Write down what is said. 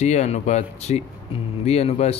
सी अनुपात सी, बी अनुपात।